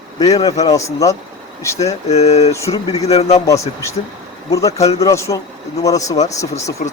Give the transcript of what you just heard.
Beyin referansından işte sürüm bilgilerinden bahsetmiştim. Burada kalibrasyon numarası var. 00.